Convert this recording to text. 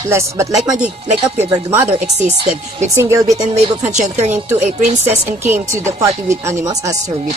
But like magic, light appeared where the mother existed. With single beat and wave of hand, she turned into a princess and came to the party with animals as her.